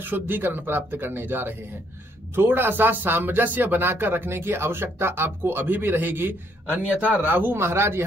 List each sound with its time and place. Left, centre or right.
0.0 s speech: right